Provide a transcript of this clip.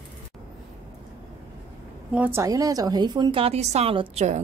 我仔呢就喜歡加啲沙律醬。